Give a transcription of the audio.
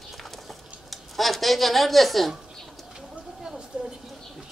Ha teyze, neredesin?